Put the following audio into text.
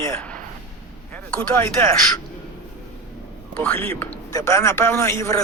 Куди йдеш? По хліб. Тебе, напевно, і в